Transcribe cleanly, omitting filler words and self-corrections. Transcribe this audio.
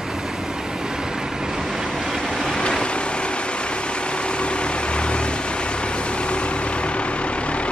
(no speech)